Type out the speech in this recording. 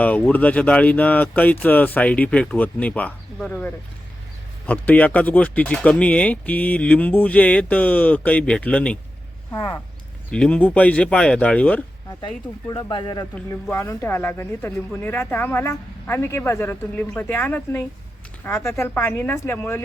उडदाच्या डाळीना काहीच side effect होत नाही पहा. बरोबर आहे. फक्त एकाच गोष्टीची कमी आहे की लिंबू जे आहे तर काही भेटलं नाही. लिंबू पाहिजे पाया डाळीवर. आता इथून पुढं बाजारातून लिंबू आणून ठेवा लागेल. इथं लिंबू नाही राहते आम्हाला. आम्ही काही बाजारातून लिंब ते आणत नाही. आता त्याला पाणी नसल्यामुळे.